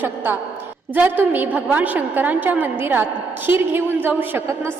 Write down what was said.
शकता. जर तुम्ही भगवान शंकरांच्या मंदिरात खीर घेऊन जाऊ शकत नसाल.